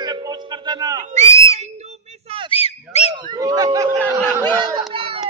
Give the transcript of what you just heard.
Post कर देना।